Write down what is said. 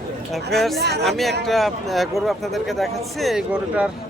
Viewers, আমি একটা গরু আপনাদেরকে দেখাচ্ছি। এই গরুটার